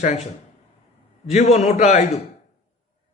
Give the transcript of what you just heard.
Sanction. GO 105.